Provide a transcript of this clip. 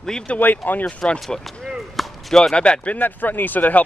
Leave the weight on your front foot. Good, not bad. Bend that front knee so that helps.